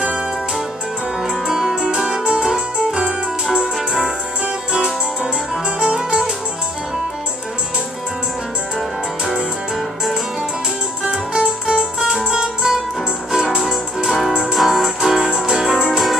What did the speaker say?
(no speech)